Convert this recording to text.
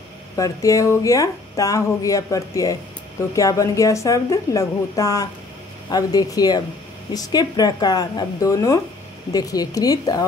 प्रत्यय हो गया, ता हो गया प्रत्यय, तो क्या बन गया शब्द? लघुता। अब देखिए, अब इसके प्रकार, अब दोनों देखिए, कृत।